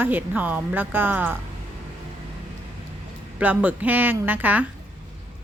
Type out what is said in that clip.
เห็ดหอมแล้วก็ ปลาหมึกแห้งนะคะ